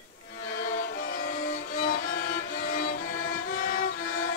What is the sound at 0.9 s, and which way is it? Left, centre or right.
Music, left.